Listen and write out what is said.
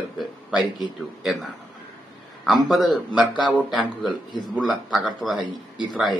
പേർക്ക് പരിക്കേറ്റു എന്നാണ്. 50 മെർക്കാവ ടാങ്കുകൾ ഹിസ്ബുള്ള തകർത്തതായി ഇസ്രായേൽ.